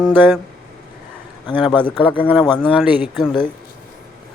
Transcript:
അങ്ങനെ ബതുക്കളൊക്കെ ഇങ്ങനെ വന്നുകൊണ്ട് ഇരിക്കുന്നുണ്ട്.